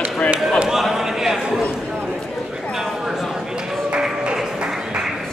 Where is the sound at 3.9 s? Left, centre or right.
Right.